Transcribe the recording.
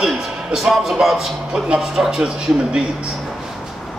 Islam's about putting up structures of human beings.